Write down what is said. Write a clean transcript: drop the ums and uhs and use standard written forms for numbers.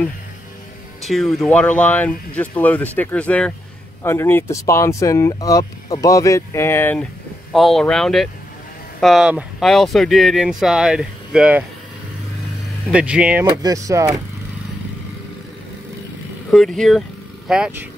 To the water line just below the stickers there, underneath the sponson, up above it, and all around it. I also did inside the jamb of this hood here, hatch.